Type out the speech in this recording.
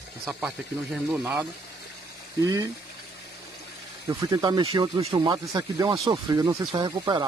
Essa parte aqui não germinou nada. E eu fui tentar mexer ontem nos tomates, esse aqui deu uma sofrida, não sei se vai recuperar.